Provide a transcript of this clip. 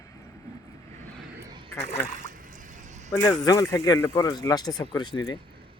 কাঁকড়া বললে জঙ্গল থেকে হলে পরে লাস্টে সব করিস নি রে।